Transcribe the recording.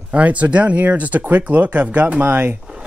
All right, so down here, just a quick look. I've got my